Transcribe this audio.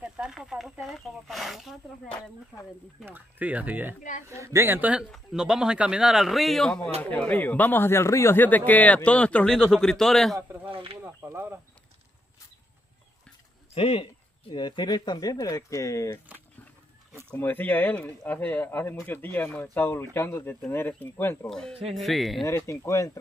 Que tanto para ustedes como para nosotros sea de mucha bendición. Sí, así es. Gracias. Bien, entonces nos vamos a encaminar al río. Sí, vamos hacia el río. Vamos hacia el río, así es de que a todos nuestros lindos suscriptores. Expresar algunas palabras. Sí, decirles también que, como decía él, hace muchos días hemos estado luchando de tener este encuentro. Sí. Tener este encuentro.